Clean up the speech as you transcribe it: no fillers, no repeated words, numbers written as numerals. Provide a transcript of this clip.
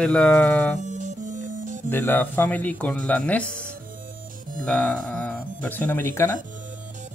De la Family con la NES, la versión americana.